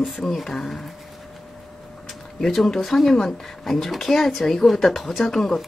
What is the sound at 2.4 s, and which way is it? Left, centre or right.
Speech, centre.